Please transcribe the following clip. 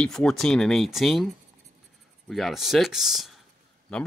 8, 14, and 18. We got a 6. Number